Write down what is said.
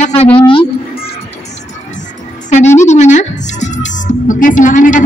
Kak Deni. Kak Deni di mana? Oke, silakan.